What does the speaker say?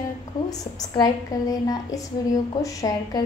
को सब्सक्राइब कर देना, इस वीडियो को शेयर कर।